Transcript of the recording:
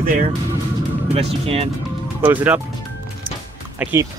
There, the best you can. Close it up. I keep